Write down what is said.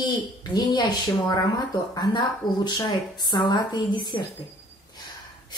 И пьянящему аромату она улучшает салаты и десерты.